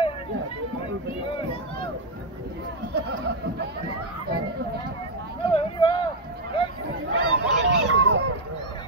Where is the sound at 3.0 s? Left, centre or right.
Right.